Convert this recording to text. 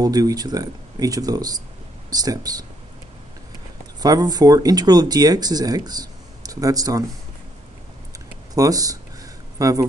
We'll do each of those steps. So 5 over 4, integral of dx is x, so that's done. Plus 5 over